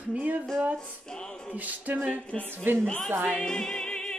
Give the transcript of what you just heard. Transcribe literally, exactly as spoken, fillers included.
Mir wird die Stimme des Windes sein.